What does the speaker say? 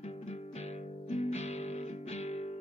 (no speech)